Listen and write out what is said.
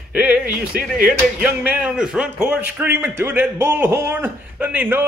Here, you see that young man on his front porch screaming through that bullhorn, letting he know